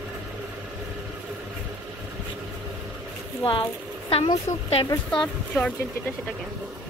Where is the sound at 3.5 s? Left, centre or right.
Left.